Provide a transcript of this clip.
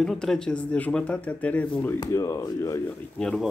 Nu treceți de jumătatea terenului. Ioi, ioi, ioi, nervos.